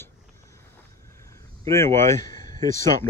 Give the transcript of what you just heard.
But anyway, it's something.